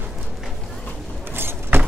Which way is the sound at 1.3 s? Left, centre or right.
Right.